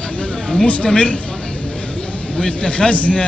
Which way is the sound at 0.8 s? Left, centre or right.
Left.